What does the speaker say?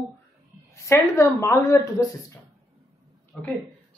send the malware to the system. Okay.